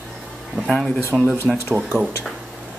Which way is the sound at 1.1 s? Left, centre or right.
Centre.